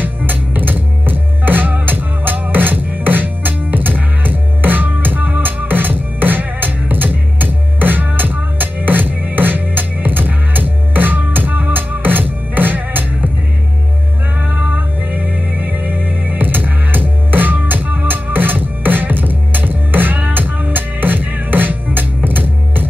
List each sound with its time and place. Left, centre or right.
0.0 s music: right
14.5 s music: right